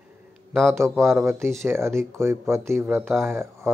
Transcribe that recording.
न तो पार्वती से अधिक कोई पतिव्रता है।